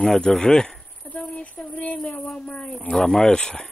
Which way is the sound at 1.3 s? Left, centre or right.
Left.